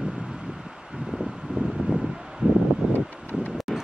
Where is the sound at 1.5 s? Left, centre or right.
Right.